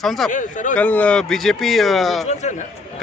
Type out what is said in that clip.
खान साहब, कल बीजेपी।